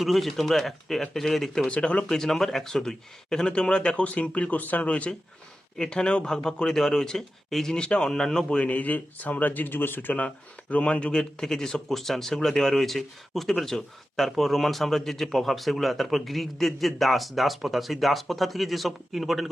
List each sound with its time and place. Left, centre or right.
0.0 s speech: centre
4.0 s speech: left; by 8.4 s centre
8.4 s speech: left
10.2 s speech: left; by 19.5 s centre